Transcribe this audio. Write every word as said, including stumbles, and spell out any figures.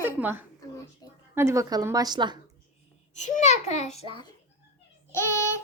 Anlaştık mı? Anlaştık. Hadi bakalım başla. Şimdi arkadaşlar. Ee,